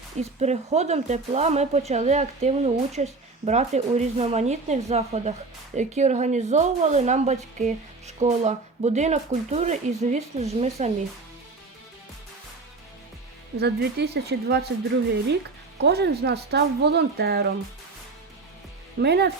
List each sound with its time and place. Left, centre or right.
0.2 s speech: right
13.6 s speech: right
18.9 s speech: right